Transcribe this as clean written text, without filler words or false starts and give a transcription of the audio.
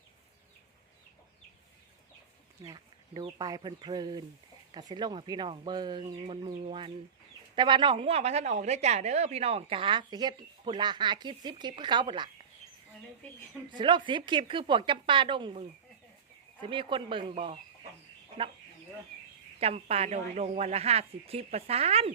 นะดูไปเพลินๆกับสิลงให้พี่น้องเบิงมวนๆแต่ว่าน้องง่วงมาท่านออกเด้อจ้าเด้อพี่น้องจ๋าสิเฮ็ดพุ่นละหาคลิป10คลิปคือเขาพุ่นละ สิลง10คลิปคือพวกจำปาดงมึง สิมีคนเบิงบ่ เนาะ จำปาดงลงวันละ50คลิปประสาน